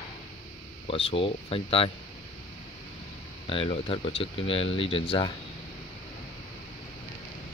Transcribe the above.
Quả số, phanh tay. Đây, nội thất của chiếc Leganza.